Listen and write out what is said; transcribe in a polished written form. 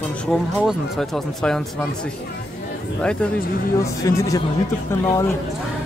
Von Schrobenhausen 2022. Weitere Videos findet ihr auf meinem YouTube-Kanal.